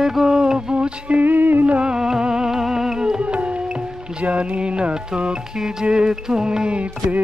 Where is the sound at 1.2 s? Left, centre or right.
Right.